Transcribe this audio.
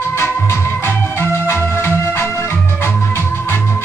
(no speech)